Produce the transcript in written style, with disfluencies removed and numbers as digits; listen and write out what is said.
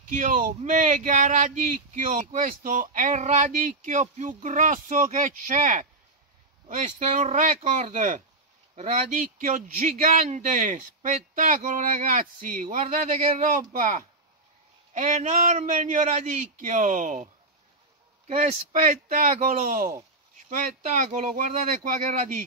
Mega radicchio, questo è il radicchio più grosso che c'è, questo è un record, radicchio gigante, spettacolo ragazzi, guardate che roba, enorme il mio radicchio, che spettacolo, spettacolo, guardate qua che radicchio.